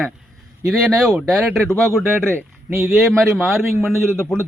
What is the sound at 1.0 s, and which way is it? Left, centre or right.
Speech, centre.